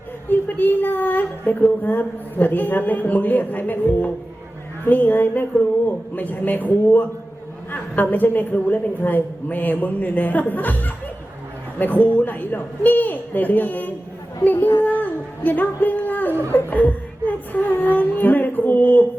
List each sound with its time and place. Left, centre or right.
0.3 s a woman's voice: left
14.4 s a sound: left
17.9 s music: left